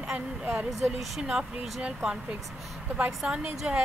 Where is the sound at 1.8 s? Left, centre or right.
Centre.